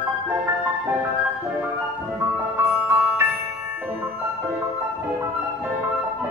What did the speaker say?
(no speech)